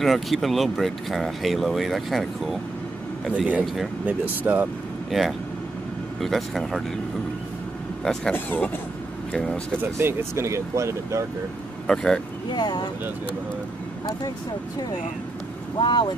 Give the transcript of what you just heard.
You know, keep it a little bit kind of halo-y. That's kind of cool. At the end here. Maybe a stop. Yeah. Ooh, that's kind of hard to do. Ooh, that's kind of cool. Okay, now let's get this. I think it's going to get quite a bit darker. Okay. Yeah. It does go behind. I think so too. Wow.